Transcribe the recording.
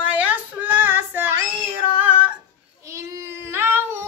ويصلى سعيرا. إنه.